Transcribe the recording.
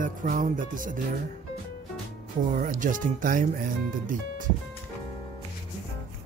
Crown that is there for adjusting time and the date.